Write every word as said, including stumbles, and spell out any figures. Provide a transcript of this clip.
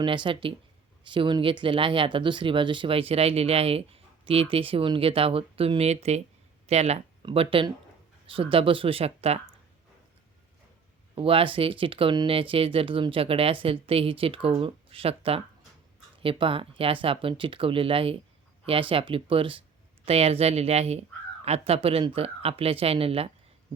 शिवण्यासाठी शिवून घेतलेला आहे. आता दुसरी बाजू शिवायची राहिलेली आहे, ती येथे शिवून घेत आहोत. तुम्ही येथे त्याला बटनसुद्धा बसवू शकता व असे चिटकवण्याचे जर तुमच्याकडे असेल तेही चिटकवू शकता. हे पहा, हे असं आपण चिटकवलेलं आहे. हे अशी आपली पर्स तयार झालेली आहे. आत्तापर्यंत आपल्या चॅनलला.